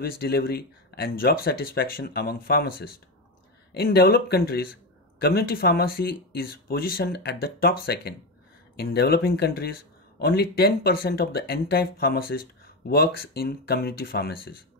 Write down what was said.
Delivery and job satisfaction among pharmacists. In developed countries, community pharmacy is positioned at the top second. In developing countries, only 10% of the entire pharmacist works in community pharmacies.